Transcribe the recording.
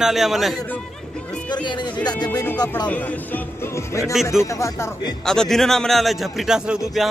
ᱞᱮᱭᱟ ᱢᱟᱱᱮ᱾ ᱨᱟᱹᱥᱠᱟᱹ ᱨᱮᱜᱮ ᱦᱮᱱᱟᱹᱧᱟ, ᱪᱮᱫᱟᱜ ᱡᱮ ᱵᱟᱹᱧ ᱱᱚᱝᱠᱟ ᱯᱟᱲᱟᱣ ᱞᱮᱱᱟ᱾ ᱟᱹᱰᱤ ᱫᱩᱠ᱾ ᱟᱫᱚ ᱫᱤᱱᱟᱹ ᱱᱟᱜ ᱢᱟᱱᱮ ᱟᱞᱮ ᱡᱷᱟᱯᱨᱤ ᱰᱟᱱᱥ ᱞᱮ ᱩᱫᱩᱜ ᱯᱮᱭᱟ᱾